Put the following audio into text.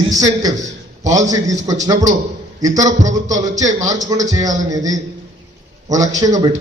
Incentives policy తీసుకొచ్చినప్పుడు ఇతర ప్రభుత్వాలు వచ్చి మార్చకుండా చేయాలనేది ఒక లక్ష్యంగా పెట్టు.